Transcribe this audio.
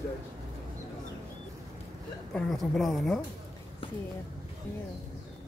Están acostumbrados, ¿no? Sí, miedo.